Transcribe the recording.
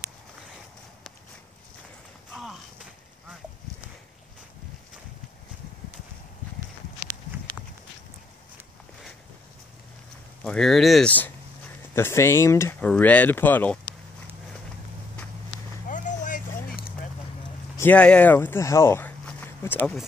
Oh, here it is. The famed red puddle. I don't know why it's always red like that. Yeah, what the hell? What's up with